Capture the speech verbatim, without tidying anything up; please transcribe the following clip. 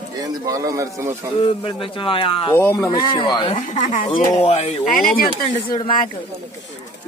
ఏంది బాల నరసింహస్వామి? ఓం నమ శివాయ. ఓయ్, ఓం. ఆయన చెప్తుండు చూడు మాకు.